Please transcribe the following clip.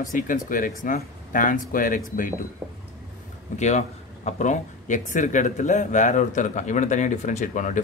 Secant square எக்ஸ்னா tan square x by 2. ஓகேவா? அப்புறம் X இருக்க இடத்துல வேற ஒருத்தர் இருக்கான், இவனை தனியாக டிஃப்ரென்ஷியேட் பண்ணணும்.